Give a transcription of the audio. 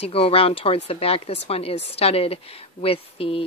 To go around towards the back, this one is studded with the